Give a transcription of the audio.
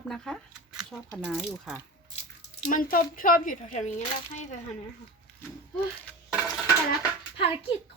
นะคะ ชอบคะน้าอยู่ค่ะ มันชอบอยู่แถวๆนี้เราให้สถานะค่ะ แต่ละภารกิจ